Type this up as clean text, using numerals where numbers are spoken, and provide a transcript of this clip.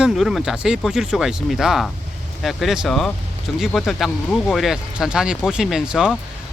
누르면 자세히 보실 수가 있습니다. 그래서 정지 버튼을 딱 누르고 이래 천천히 보시면서.